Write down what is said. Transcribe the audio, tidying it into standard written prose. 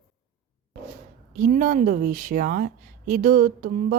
ಇನ್ನೊಂದು ವಿಷಯ, ಇದು ತುಂಬ.